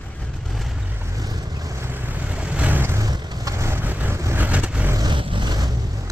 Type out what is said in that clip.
(no speech)